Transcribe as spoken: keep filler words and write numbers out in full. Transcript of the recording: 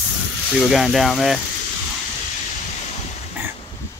See, we're going down there.